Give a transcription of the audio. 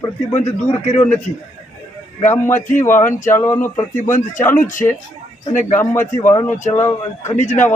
પ્રતિબંધ દૂર કર્યો નથી. ગામમાંથી વાહન ચાલવાનો પ્રતિબંધ ચાલુ જ છે અને ગામમાંથી વાહનો ચલાવ ખનીજના.